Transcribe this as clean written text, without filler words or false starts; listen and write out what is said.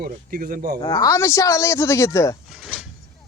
तिघ जण भाऊ. आम्ही शाळेला येत होतो घेत.